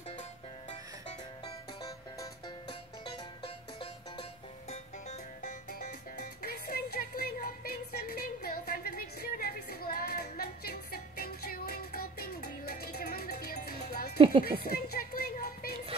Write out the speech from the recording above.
Whistling, chuckling, hopping, swimming, we'll find something to do at every single hour. Munching, sipping, chewing, gulping, we love to eat among the fields and flowers. Whistling, chuckling, hopping, swimming.